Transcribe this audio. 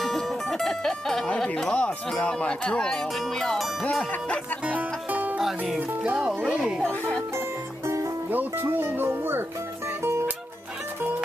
I'd be lost without my tool. Wouldn't we all? I mean, golly. No tool, no work. That's right.